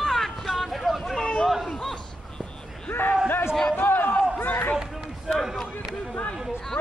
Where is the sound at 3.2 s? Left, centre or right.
Left.